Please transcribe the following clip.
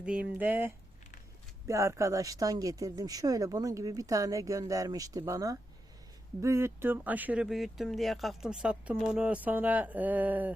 Girdiğimde bir arkadaştan getirdim. Şöyle bunun gibi bir tane göndermişti bana. Büyüttüm, aşırı büyüttüm diye kalktım sattım onu. Sonra.